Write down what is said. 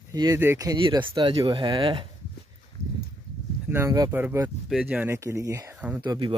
ये देखें जी रास्ता जो है नांगा पर्वत पे जाने के लिए। हम तो अभी।